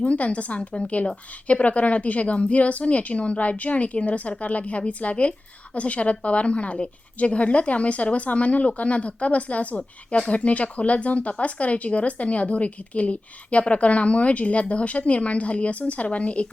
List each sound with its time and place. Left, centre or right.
0.0 s speech: left